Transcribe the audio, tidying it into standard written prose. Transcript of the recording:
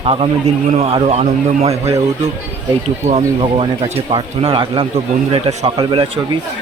আগামী দিনগুলো আরও আনন্দময় হয়ে উঠুক, এইটুকু আমি ভগবানের কাছে প্রার্থনা রাখলাম। তো বন্ধুরা, এটা সকালবেলার ছবি।